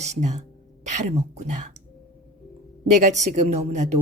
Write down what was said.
것이나 다름없구나. 내가 지금 너무나도